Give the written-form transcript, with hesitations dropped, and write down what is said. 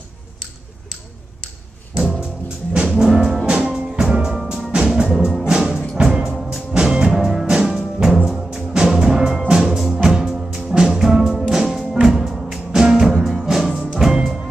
(no speech)